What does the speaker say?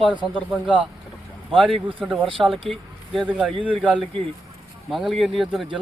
సందర్భంగా భారీ కురుస్తున్న వర్షాలకి, అదేవిధంగా ఈదురుగాలికి మంగళగిరి నియోజకవర్గ జిల్లా.